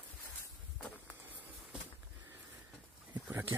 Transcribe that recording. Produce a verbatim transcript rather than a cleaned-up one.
Y por aquí.